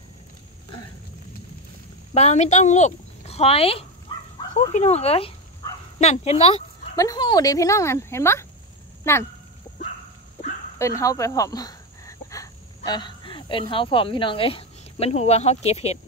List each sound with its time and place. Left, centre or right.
2.1 s speech: left
10.8 s speech: centre